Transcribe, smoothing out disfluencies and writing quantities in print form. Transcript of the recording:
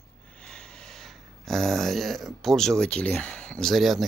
Пользователи зарядных.